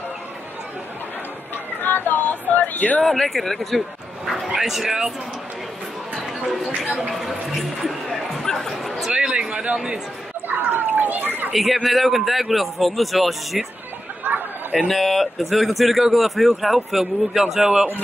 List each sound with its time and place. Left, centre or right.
1.8 s a sound: left
3.0 s a man's voice: centre
4.6 s speech: centre
6.8 s speech: centre
8.5 s bow-wow: centre
9.1 s a sound: right
10.6 s a child's voice: right
11.5 s a man's voice: centre
14.3 s chatter: right
14.9 s a man's voice: centre